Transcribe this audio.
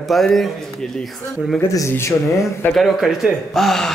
El padre y el hijo. Bueno, me encanta ese sillón, ¿eh? La cara, Oscar, ¿viste? Ah,